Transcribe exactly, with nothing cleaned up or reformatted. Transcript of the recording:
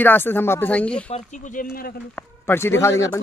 रास्ते से हम वापस आएंगे, पर्ची को जेब में रख लो, पर्ची दिखा देंगे अपन।